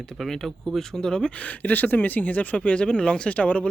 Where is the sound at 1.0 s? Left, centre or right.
Centre.